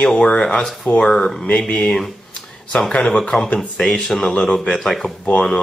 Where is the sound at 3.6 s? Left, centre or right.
Centre.